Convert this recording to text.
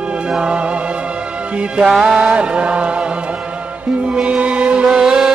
Una chitarra, mille.